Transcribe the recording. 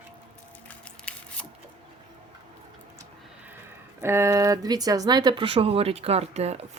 Дивіться, знаєте, про що говорять карти?